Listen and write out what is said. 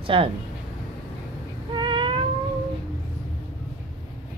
Saan?